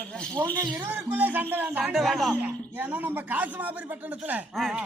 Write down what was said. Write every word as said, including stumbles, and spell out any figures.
உங்க இருவருக்குள்ள சண்டை வேண்டாம். சண்டை வேண்டாம். ஏன்னா நம்ம காசுமாபுரி பட்டணத்துல.